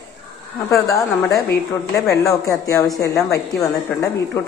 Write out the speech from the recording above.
അപ്പോൾ ഇതാ നമ്മുടെ ബീട്രൂട്ടിലെ വെള്ളമൊക്കെ അത്യാവശ്യം എല്ലാം വറ്റി വന്നിട്ടുണ്ട്. ബീട്രൂട്ട്.